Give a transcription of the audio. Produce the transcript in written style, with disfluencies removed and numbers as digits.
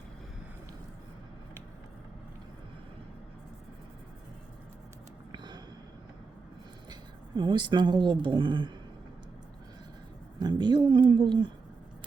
Ось на голубому. На білому було.